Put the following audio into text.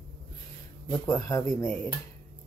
Look what hubby made.